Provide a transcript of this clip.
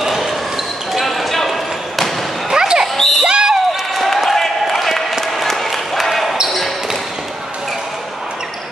Catch it! Yes!